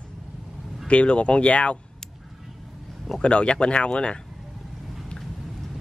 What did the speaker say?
Kêu luôn một con dao, một cái đồ dắt bên hông nữa nè.